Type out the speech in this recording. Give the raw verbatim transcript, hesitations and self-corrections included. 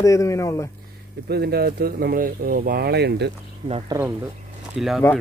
ഏത് മീനാ ഉള്ളത്? ഇപ്പോൾ ഇതിന്റെ അകത്ത് നമ്മൾ വാളയുണ്ട്, നട്ടറുണ്ട്, തിലാപ്പി.